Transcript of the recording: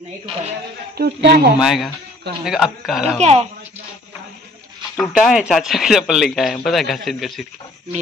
टूटा है। घुमाएगा। देखो, अब काला क्या है? टूटा है, चाचा का चप्पल लेके आया, पता है, घसीट घसीट के।